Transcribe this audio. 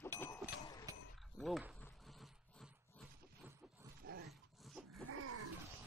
Whoa.